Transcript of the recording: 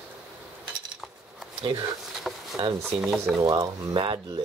I haven't seen these in a while. Mad.